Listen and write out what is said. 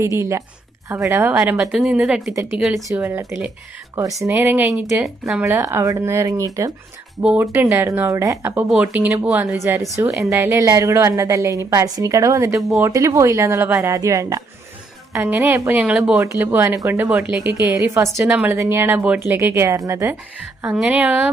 ധൈര്യമില്ല. അവിടെ വരമ്പത്ത് നിന്ന് തട്ടി തട്ടി കളിച്ചു വെള്ളത്തിൽ. കുറച്ച് നേരം കഴിഞ്ഞിട്ട് നമ്മൾ അവിടെ നിന്ന് ഇറങ്ങിയിട്ട് ബോട്ടുണ്ടായിരുന്നു അവിടെ. അപ്പോൾ ബോട്ടിങ്ങിന് പോകാമെന്ന് വിചാരിച്ചു. എന്തായാലും എല്ലാവരും കൂടെ വന്നതല്ലേ, ഇനി പറശ്ശിനിക്കടവ് വന്നിട്ട് ബോട്ടിൽ പോയില്ല എന്നുള്ള പരാതി വേണ്ട. അങ്ങനെ ആയപ്പോൾ ഞങ്ങൾ ബോട്ടിൽ പോകാനെ കൊണ്ട് ബോട്ടിലേക്ക് കയറി. ഫസ്റ്റ് നമ്മൾ തന്നെയാണ് ആ ബോട്ടിലേക്ക് കയറുന്നത്. അങ്ങനെ.